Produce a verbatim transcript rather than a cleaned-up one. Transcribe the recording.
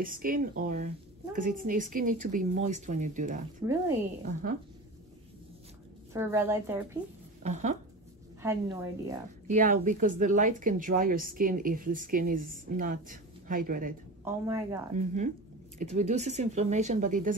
Skin or because it's your skin need to be moist when you do that. Really? Uh-huh. For red light therapy? Uh-huh. I had no idea. Yeah, because the light can dry your skin if the skin is not hydrated. Oh my god. Mm-hmm. It reduces inflammation, but it doesn't.